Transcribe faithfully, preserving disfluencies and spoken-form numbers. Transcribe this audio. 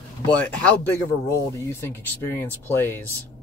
But how big of a role do you think experience plays?